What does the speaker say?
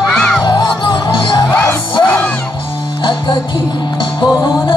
赤き炎。